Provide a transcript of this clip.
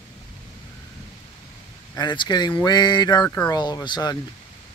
And it's getting way darker all of a sudden.